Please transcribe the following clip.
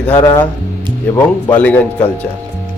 ধারা এবং বালিগঞ্জ কালচার।